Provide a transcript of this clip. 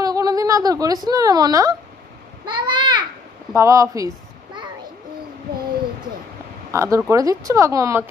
কোনোদিন আদর করিস না রে মনা? বাবা অফিস। আদর করে দিচ্ছ বাঘ মাম্মাকে?